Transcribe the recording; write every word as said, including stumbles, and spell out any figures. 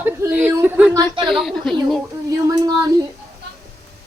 Hiliw ko man nga talaga kung iyo. Iliw man nga ni.